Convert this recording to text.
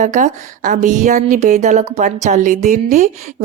ఆ బియ్యాన్ని పేదలకు పంచాలి. దీన్ని.